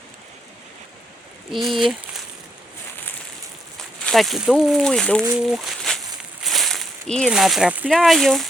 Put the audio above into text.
І так іду, іду і натрапляю.